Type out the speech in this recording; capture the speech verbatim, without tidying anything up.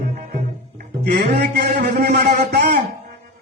ಕೇಳಿ ಕೇಳಿ ಭಜನೆ ಮಾಡಾಗತ್ತ.